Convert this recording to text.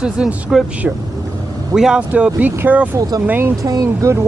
In Scripture. We have to be careful to maintain good